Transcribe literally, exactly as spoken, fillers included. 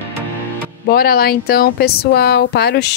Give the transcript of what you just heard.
Bora lá então, pessoal, para o